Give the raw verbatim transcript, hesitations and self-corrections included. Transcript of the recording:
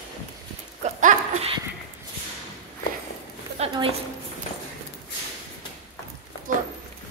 Got that. Got that noise. Look.